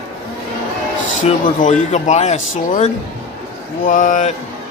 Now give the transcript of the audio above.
Super cool. You can buy a sword? What?